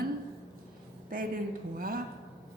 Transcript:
때를 보아.